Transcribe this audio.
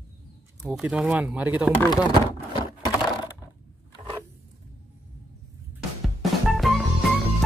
Oke teman-teman, mari kita kumpulkan.